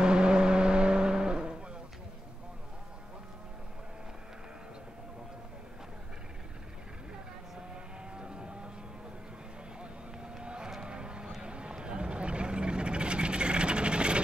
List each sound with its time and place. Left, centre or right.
0.0 s vehicle: right
7.7 s vehicle: right
9.8 s vehicle: right
10.8 s a sound: right
11.4 s vehicle: right